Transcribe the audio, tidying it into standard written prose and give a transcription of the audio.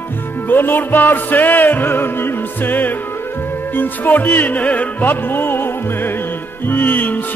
Գոնուր վարսերն իմ սև, ինչ որ լիներ պատմում էի, ինչ։